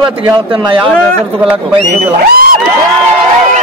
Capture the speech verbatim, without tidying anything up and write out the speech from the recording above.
ಇವತ್ತಿಗೆ ಹೇಳ್ತೇನೆ, ನಾ ಯಾವ ಹೆಸರು ತಗೊಳಕ್ ಬಯಸುದಿಲ್ಲ.